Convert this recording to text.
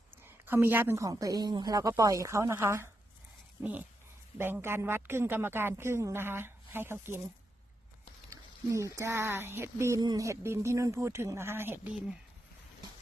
เขามีหญ้าเป็นของตัวเอง เราก็ปล่อยเขานะคะ นี่ แบ่งกันวัดครึ่งกรรมการครึ่งนะคะ ให้เขากิน นี่จ้าเห็ดดิน เห็ดดินที่นุ่นพูดถึงนะคะ เห็ดดิน